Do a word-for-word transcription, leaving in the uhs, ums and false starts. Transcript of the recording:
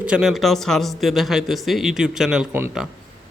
চ্যানেলটাও search দিয়ে দেখাইতেছি, YouTube channel কোনটা।